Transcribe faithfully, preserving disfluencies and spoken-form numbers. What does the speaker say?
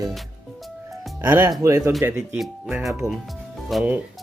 อ่ะนะผู้ใดสนใจติจีบนะครับผมของ